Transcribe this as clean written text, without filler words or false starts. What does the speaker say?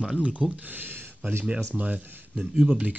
Mal angeguckt, weil ich mir erstmal einen Überblick